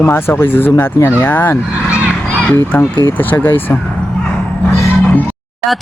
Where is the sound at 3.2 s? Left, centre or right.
Left.